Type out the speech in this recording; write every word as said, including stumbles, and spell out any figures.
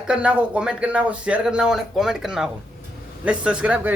કરી નાખો, કોમેન્ટ કરી નાખો, શેર કરી નાખો અને કોમેન્ટ કરી નાખો ને સબસ્ક્રાઇબ કરી.